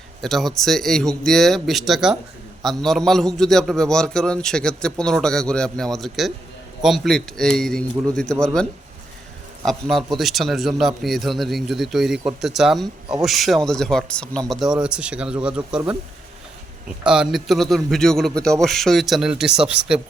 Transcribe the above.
এটা হচ্ছে এই হুক দিয়ে 20 টাকা, আর নর্মাল হুক যদি আপনি ব্যবহার করেন সেক্ষেত্রে 15 টাকা করে আপনি আমাদেরকে কমপ্লিট এই রিংগুলো দিতে পারবেন। আপনার প্রতিষ্ঠানের জন্য আপনি এই ধরনের রিং যদি তৈরি করতে চান, অবশ্যই আমাদের যে হোয়াটসঅ্যাপ নাম্বার দেওয়া রয়েছে সেখানে যোগাযোগ করবেন। আর নিত্য নতুন ভিডিওগুলো পেতে অবশ্যই চ্যানেলটি সাবস্ক্রাইব।